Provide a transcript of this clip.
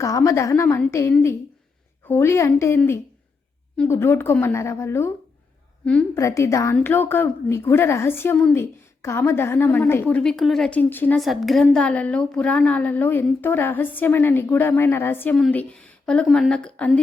కామదహనం అంటే ఏంది? హోలీ అంటే ఏంది? గుడ్లు కొట్టుకోమన్నారా వాళ్ళు? ప్రతి దాంట్లో ఒక నిగూఢ రహస్యం ఉంది. కామదహనం అంటే పూర్వీకులు రచించిన సద్గ్రంథాలలో, పురాణాలలో ఎంతో రహస్యమైన నిగూఢమైన రహస్యం ఉంది. వాళ్ళకు మన.